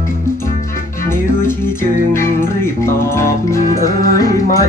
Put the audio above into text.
นิ้วชี้จึงรีบตอบเอ้ยมา